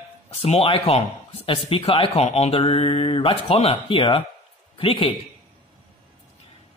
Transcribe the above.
Small icon, a speaker icon on the right corner here. Click it.